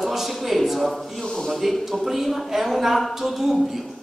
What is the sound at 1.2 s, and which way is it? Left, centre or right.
Speech, centre.